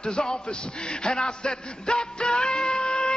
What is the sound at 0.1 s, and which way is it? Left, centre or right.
Speech, left.